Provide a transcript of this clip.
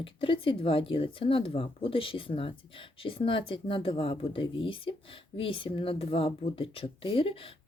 32 ділиться на 2 буде 16. 16 на 2 буде 8, 8 на 2 буде 4,